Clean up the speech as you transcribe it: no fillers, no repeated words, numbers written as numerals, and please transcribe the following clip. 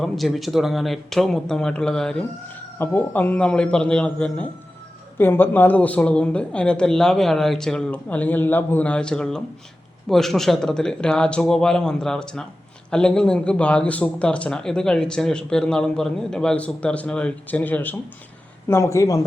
ജപിച്ചു തുടങ്ങാൻ ഏറ്റവും ഉത്തമമായിട്ടുള്ള കാര്യം. അപ്പോൾ അന്ന് നമ്മൾ ഈ പറഞ്ഞ കണക്ക് തന്നെ ഇപ്പോൾ 84 ദിവസമുള്ളതുകൊണ്ട് അതിനകത്ത് എല്ലാ വ്യാഴാഴ്ചകളിലും അല്ലെങ്കിൽ എല്ലാ ബുധനാഴ്ചകളിലും വിഷ്ണു ക്ഷേത്രത്തിൽ രാജഗോപാല മന്ത്രാർച്ചന അല്ലെങ്കിൽ നിങ്ങൾക്ക് ഭാഗ്യസൂക്താർച്ചന ഇത് കഴിച്ചതിന് ശേഷം പെരുന്നാളും പറഞ്ഞ് ഭാഗ്യസൂക്താർച്ചന കഴിച്ചതിന് ശേഷം നമുക്ക് ഈ മന്ത്രം.